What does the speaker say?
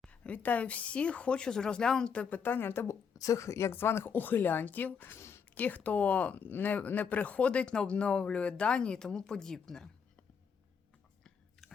Вітаю всіх! Хочу розглянути питання цих як званих ухилянтів, ті, хто не приходить, не обновлює дані і тому подібне.